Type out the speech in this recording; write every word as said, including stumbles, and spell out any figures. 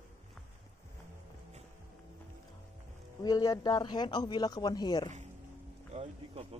Wil je daarheen of wil je gewoon hier? Ja, die kant.